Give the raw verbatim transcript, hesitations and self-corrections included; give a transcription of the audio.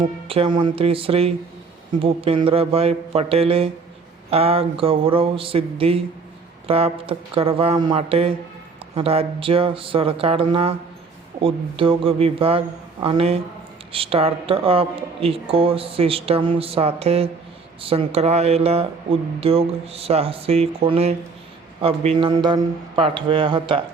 મુખ્યમંત્રી શ્રી ભૂપેન્દ્રભાઈ પટેલે આ ગૌરવ સિદ્ધિ પ્રાપ્ત કરવા માટે રાજ્ય સરકારના ઉદ્યોગ વિભાગ અને સ્ટાર્ટઅપ ઇકોસિસ્ટમ સાથે સંકળાયેલા ઉદ્યોગ સાહસિકોને અભિનંદન પાઠવ્યા હતા.